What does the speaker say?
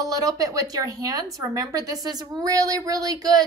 A little bit with your hands. Remember, this is really, really good.